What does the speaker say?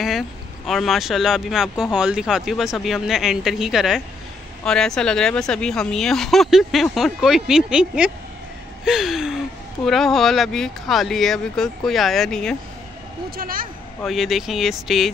हैं। और माशाल्लाह अभी मैं आपको हॉल दिखाती हूँ। बस अभी हमने एंटर ही करा है और ऐसा लग रहा है बस अभी हम ही हैं हॉल में और कोई भी नहीं है। पूरा हॉल अभी खाली है, अभी कोई आया नहीं है। पूछो ना। और ये देखें ये स्टेज।